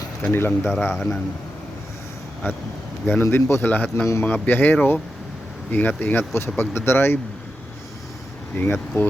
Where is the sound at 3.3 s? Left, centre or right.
Left.